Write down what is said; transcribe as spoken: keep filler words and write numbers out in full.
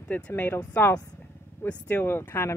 The tomato sauce was still kind of